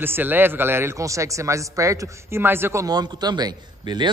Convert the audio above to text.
Ele ser leve, galera, ele consegue ser mais esperto e mais econômico também, beleza?